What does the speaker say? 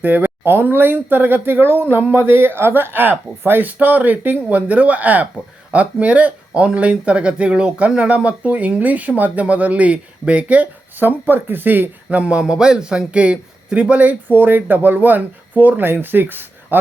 Online ತರಗತಿಗಳು ನಮ್ಮದೇ ಆದ app, 5 star rating ಹೊಂದಿರುವ ಆ್ಯಪ್. ಆತ್ಮೀಯರೇ, ಆನ್ಲೈನ್ ತರಗತಿಗಳು ಕನ್ನಡ ಮತ್ತು ಇಂಗ್ಲೀಷ್ ಮಾಧ್ಯಮದಲ್ಲಿ ಬೇಕೆ? ಸಂಪರ್ಕಿಸಿ. ನಮ್ಮ ಮೊಬೈಲ್ ಸಂಖ್ಯೆ 8884811496.